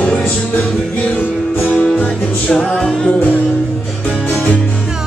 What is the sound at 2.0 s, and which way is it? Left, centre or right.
Music, left.